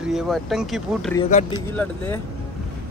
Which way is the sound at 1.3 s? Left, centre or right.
Centre.